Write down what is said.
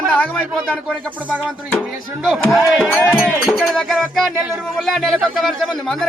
ఆగమైపోద్ది అనుకోనికప్పుడు భగవంతుడు ఏం చేసిండు? ఇక్కడ దగ్గర ఒక్క నెల్లూరు భూముల్లో నెలకొక్క వర్షం ఉంది. మందర.